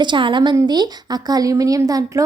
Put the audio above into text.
చాలామంది అక్క అల్యూమినియం దాంట్లో.